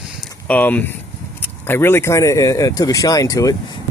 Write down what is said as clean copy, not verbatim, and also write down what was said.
I really kind of took a shine to it.